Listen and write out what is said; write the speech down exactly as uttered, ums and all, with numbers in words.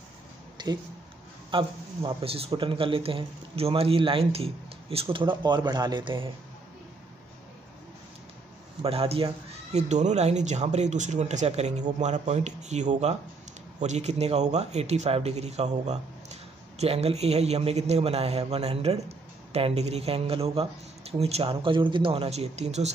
ठीक, अब वापस इसको टर्न कर लेते हैं। जो हमारी ये लाइन थी इसको थोड़ा और बढ़ा लेते हैं, बढ़ा दिया। ये दोनों लाइनें जहाँ पर एक दूसरे को इंटरसेक्ट करेंगी वो हमारा पॉइंट ई होगा और ये कितने का होगा, पचासी डिग्री का होगा। जो एंगल ए है ये हमने कितने का बनाया है, एक सौ दस डिग्री का एंगल होगा, क्योंकि चारों का जोड़ कितना होना चाहिए, तीन सौ।